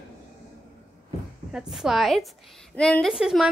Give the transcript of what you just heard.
That slides. Then this is my